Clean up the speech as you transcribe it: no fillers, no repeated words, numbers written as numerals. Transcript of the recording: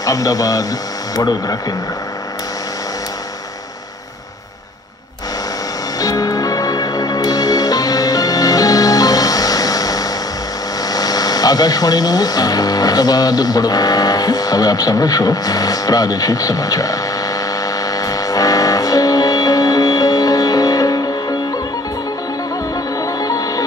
અમદાવાદ વડોદરા કેન્દ્ર. આકાશવાણીનું અમદાવાદ વડોદરા. હવે આપ સાંભળશો પ્રાદેશિક સમાચાર.